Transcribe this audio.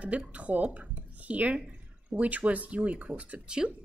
The top here, which was u equals to 2.